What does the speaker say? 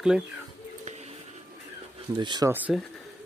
Deci 6.